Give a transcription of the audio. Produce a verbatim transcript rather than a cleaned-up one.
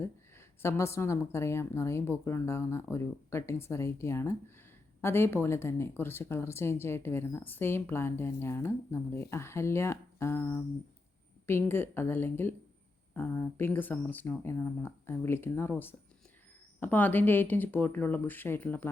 Summer snow നമുക്കറിയാം, നിറയെ പൂക്കളുണ്ടാകുന്ന ഒരു കട്ടിങ്സ് വെറൈറ്റിയാണ്. അതേപോലെ തന്നെ കുറച്ച് കളർ ചേഞ്ച് ആയിട്ട് വരുന്ന സെയിം പ്ലാന്റ് തന്നെയാണ് നമ്മുടെ അഹല്യ പിങ്ക്, അതല്ലെങ്കിൽ pink summer snow എന്ന് നമ്മൾ വിളിക്കുന്ന റോസ്. അപ്പോൾ അതിന്റെ എയ്റ്റ് ഇഞ്ച് പോട്ടിലുള്ള ബുഷായിട്ടുള്ള.